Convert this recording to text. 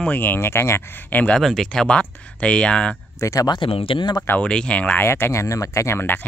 Ngàn nha cả nhà. Em gửi bên Viettel Post thì Viettel Post thì mùng 9 nó bắt đầu đi hàng lại á cả nhà, nên mà cả nhà mình đặt.